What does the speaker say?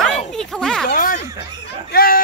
He collapsed. He's gone? Yeah!